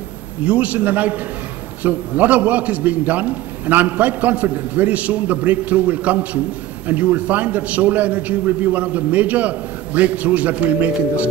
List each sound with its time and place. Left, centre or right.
0.5 s a man's voice: right